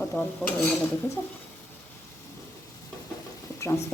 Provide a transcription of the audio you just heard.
কত অল্প হয়ে গেল দেখেছো? ট্রান্সফার।